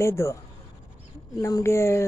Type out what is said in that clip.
ಒಳ್ಳೆಯದು ನಮಗೆ.